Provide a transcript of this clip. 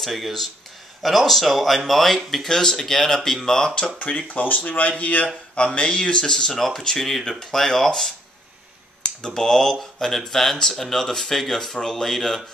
Figures. And also, I might, because again I've been marked up pretty closely right here, I may use this as an opportunity to play off the ball and advance another figure for a later